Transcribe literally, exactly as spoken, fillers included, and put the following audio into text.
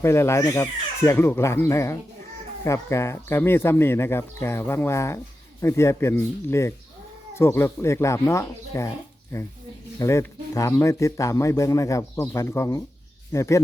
ไปหลาย ๆ นะครับ เสียงลูกหลานนะครับ ครับกะกะมีซ้ำนี่นะครับกะหวังว่าบางเทียเป็นเลข โชคเลขลาภเนาะกะเอ่อ ก็เลยถามไม่ติดตามไม่เบิ่งนะครับ ความฝันของแม่เพ็ญ